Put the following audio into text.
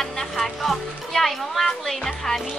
นะคะ ก็ใหญ่มากๆเลยนะคะนี่